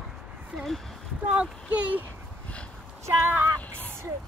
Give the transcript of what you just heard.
Doggy Jackson.